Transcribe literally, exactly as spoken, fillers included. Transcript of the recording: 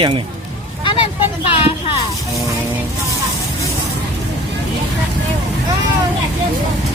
อย่างนี่ อันนั้นเป็นปลาค่ะ อ๋อ